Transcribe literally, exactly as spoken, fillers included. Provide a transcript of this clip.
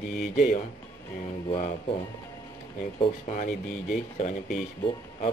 D J, oh. Ayan, gwapo, oh. Yung post pa nga ni D J sa kanyang Facebook.